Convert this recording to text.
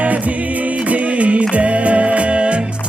Відійде.